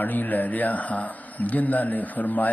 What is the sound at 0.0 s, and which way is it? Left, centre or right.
Speech, left.